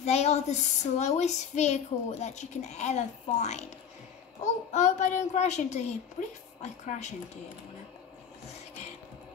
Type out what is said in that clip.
They are the slowest vehicle that you can ever find. Oh, I hope I don't crash into him. What if I crash into him? Okay.